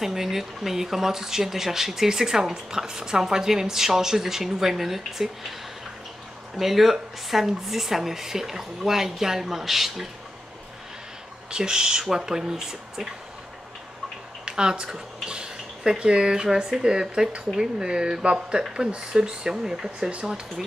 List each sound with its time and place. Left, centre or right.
0.0 s speech: centre
6.5 s speech: centre
11.5 s speech: right
14.5 s speech: right